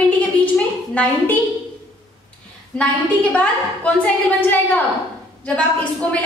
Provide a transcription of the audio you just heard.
के बीच में 90, 90 के बाद कौन सा एंगल बन जाएगा? जब आप इसको मिला